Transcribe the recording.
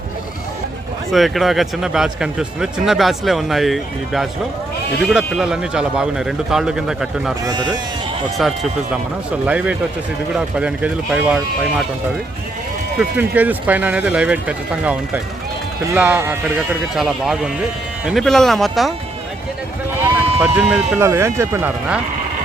So ఇక్కడ ఒక చిన్న బ్యాచ్ కనిపిస్తుంది. చిన్న బ్యాచ్లే ఉన్నాయి ఈ బ్యాచ్లో. ఇది కూడా పిల్లలన్నీ చాలా బాగున్నాయి. రెండు తాళ్ళు కింద కట్టున్నారు బ్రదర్. ఒకసారి చూపిద్దాం మనం. So live weight వచ్చేసి ఇది కూడా 15 కేజీలు పై మాట ఉంటుంది. 15 కేజీస్ పైన అనేది లైవ్ వెయిట్ ఖచ్చితంగా ఉంటాయి. పిల్ల అక్కడికక్కడికి చాలా బాగుంది. ఎన్ని పిల్లలు మొత్తం? 18 పిల్లలు. ఏం చెప్పినారనా?